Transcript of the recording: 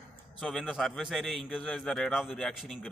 So when the surface area increases, the rate of the reaction increases.